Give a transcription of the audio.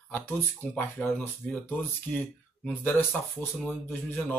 A todos que compartilharam nosso vídeo, a todos que nos deram essa força no ano de 2019.